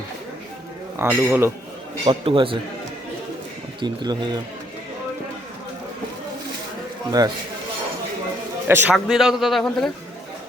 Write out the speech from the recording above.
আলু হলো কতটুকু হয়েছে? 3 কিলো হয়ে গেল। ব্যাস। এ শাক দিয়ে দাও তো দাদা ওখান থেকে।